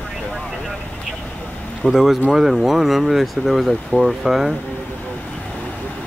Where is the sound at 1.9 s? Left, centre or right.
Centre.